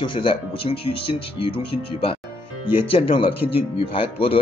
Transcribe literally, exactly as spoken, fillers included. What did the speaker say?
就是在武清区新体育中心举办，也见证了天津女排夺得。